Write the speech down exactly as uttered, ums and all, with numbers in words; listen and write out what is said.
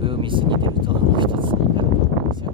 清水に出るとの一つになると思うんですよ。